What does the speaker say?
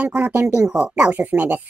この天秤法がおすすめです。